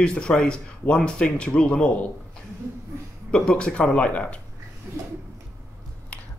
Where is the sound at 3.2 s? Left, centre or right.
Centre.